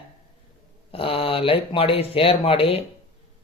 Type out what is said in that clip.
Like ಮಾಡಿ, share ಮಾಡಿ.